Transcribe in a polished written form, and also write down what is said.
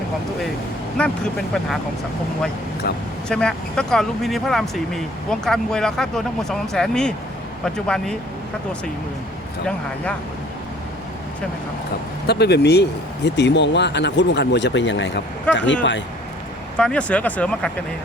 ของตัวเอง นั่นคือเป็นปัญหาของสังคมมวย ครับ ใช่ไหมฮะแต่ก่อนลุมพินีพระรามสี่มี วงการมวยเราค่าตัวนักมวย2-3 แสนมี ปัจจุบันนี้ค่าตัว40,000ยังหายากเลยใช่ไหมครับ ครับ ถ้าเป็นแบบนี้เฮียตีมองว่าอนาคตวงการมวยจะเป็นยังไงครับ ก็คือ จากนี้ไป ตอนนี้เสือกับเสือมากัดกันเอง